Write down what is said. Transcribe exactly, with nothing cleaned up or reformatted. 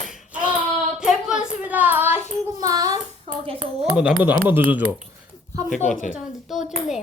아, 될 뻔했습니다. 아, 흰 곳만. 어, 계속. 한 번 더, 한 번 더, 한 번 더 줘. 될것 한 번 같아. 도전하는데 또 주네요.